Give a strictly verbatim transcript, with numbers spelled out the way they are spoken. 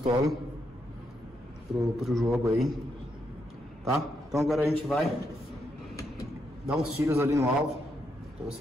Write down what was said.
Pistola pro, pro jogo aí, tá? Então agora a gente vai dar uns tiros ali no alvo.